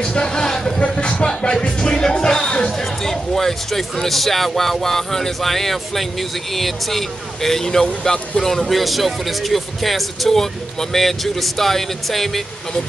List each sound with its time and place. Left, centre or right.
0.0 s vehicle: left
0.8 s speech: left; by 12.3 s centre